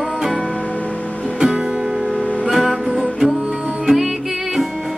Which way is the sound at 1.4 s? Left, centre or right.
Centre.